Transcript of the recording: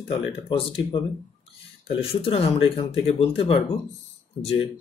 তাহলে এটা পজিটিভ হবে। তাহলে সুতরাং আমরা এখান থেকে বলতে পারবো যে